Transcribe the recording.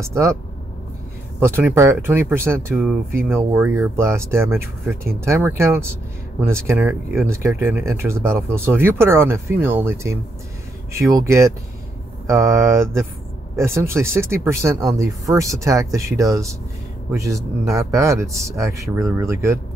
Up. Plus 20% to female warrior blast damage for 15 timer counts when this character enters the battlefield. So if you put her on a female only team, she will get the essentially 60% on the first attack that she does, which is not bad. It's actually really, really good.